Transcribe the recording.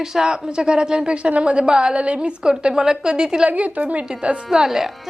माझ्या घरातल्यांपेक्षा ना माझ्या बाळाला लय मिस करतोय. मला कधी तिला घेतोय मिठीत असं झालंय.